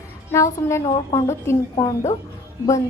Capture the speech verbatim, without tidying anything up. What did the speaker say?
ನಾವು ಸುಮ್ಮನೆ ನೋಡಿಕೊಂಡು ತಿನ್ಕೊಂಡು ಬಂದ್ವಿ.